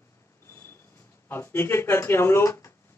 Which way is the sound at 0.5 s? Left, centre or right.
Left.